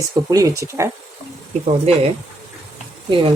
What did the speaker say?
புளி வச்சுட்டேன். இப்போ வந்து இது வந்து.